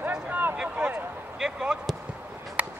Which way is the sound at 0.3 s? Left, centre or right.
Right.